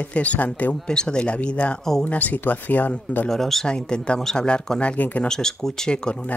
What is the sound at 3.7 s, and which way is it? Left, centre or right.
Speech, centre.